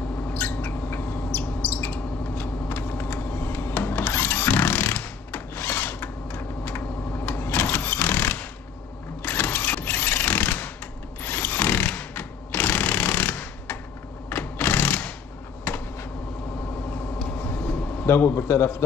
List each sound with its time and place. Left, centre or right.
0.3 s bird: left
9.2 s sewing machine: left
11.2 s a sound: left
14.3 s sewing machine: left
15.7 s a sound: left
17.4 s vehicle: left
18.0 s a man's voice: left